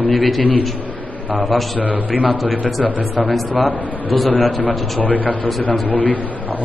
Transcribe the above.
Neviete nič. A váš primátor je predseda predstavenstva, v dozornej rade máte človeka, ktorého ste tam zvolili a on